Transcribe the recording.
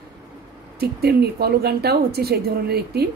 ঠিক তেমনি কলগানটাও হচ্ছে সেই ধরনের একটি।